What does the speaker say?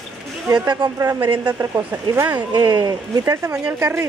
Yo te compro la merienda otra cosa. Iván, ¿viste el tamaño del carrito?